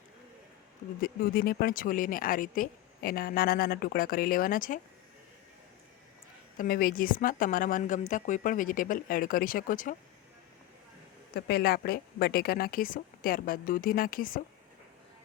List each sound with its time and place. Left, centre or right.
1.0 s speech: left
6.6 s speech: left
11.3 s speech: left